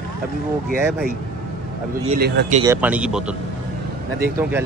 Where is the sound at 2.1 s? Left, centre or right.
Right.